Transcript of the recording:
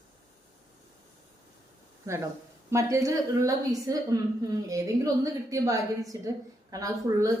കേട്ടോ. മറ്റേത് ഉള്ള പീസ് ഏതെങ്കിലും ഒന്ന് കിട്ടിയ ഭാഗ്യം വെച്ചിട്ട്, കാരണം അത് ഫുള്ള്.